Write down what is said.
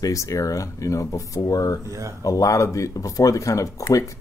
era, you know, before a lot of the, before the kind of quick